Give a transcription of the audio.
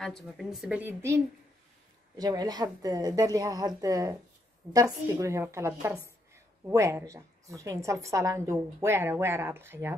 هانتوما بالنسبة لليدين جاو على هاد، دار ليها هاد الضرس، كيقولوا لها وقيله الضرس واعر، جا زوين حتى الفصاله عنده واعرة واعرة هاد الخياط.